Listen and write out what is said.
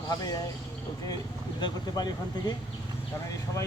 ভাবে ওকে উদ্ধার করতে পারি ওখান থেকে, কারণ এই সবাই।